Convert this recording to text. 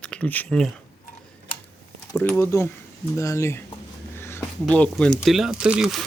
Включення приводу. Далі блок вентиляторів.